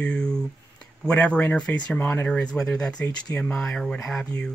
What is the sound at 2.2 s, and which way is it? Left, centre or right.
Speech, centre.